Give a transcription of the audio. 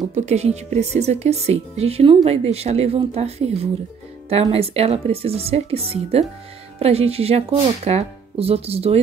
Porque a gente precisa aquecer. A gente não vai deixar levantar a fervura, tá? Mas ela precisa ser aquecida pra gente já colocar os outros dois.